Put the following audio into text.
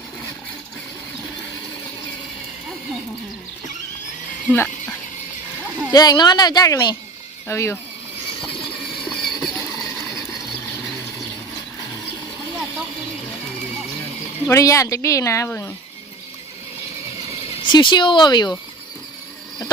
น่ะ อยากนอนแล้วจักนี่ เอาอยู่ บ่ได้ย่านจักดีนะเบิ่ง ชิวๆ บ่วิว